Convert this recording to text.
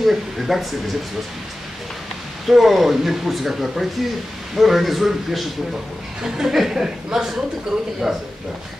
Редакции газеты «Свердловский вестник». Кто не в курсе, как туда пройти, мы организуем пеший турпоход. Маршруты Крокина. Да.